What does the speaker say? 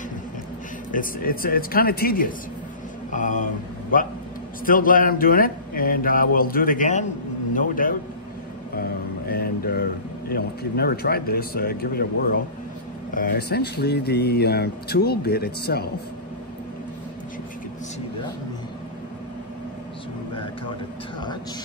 It's kind of tedious, but still glad I'm doing it, and I will do it again, no doubt. You know, if you've never tried this, give it a whirl. Essentially, the tool bit itself, not sure if you can see that. Let me zoom back out a touch.